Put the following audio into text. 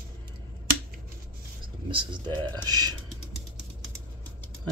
Mrs. Dash.